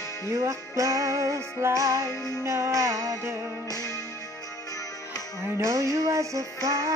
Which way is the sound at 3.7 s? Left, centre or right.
Left.